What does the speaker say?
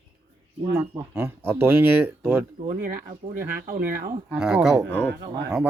นี่มักบ่ ฮะ เอาตัวใหญ่ๆ ตัว ตัวนี้นะ เอาตัวนี้ 59 นี่นะ เอา 59 59 เอา เอา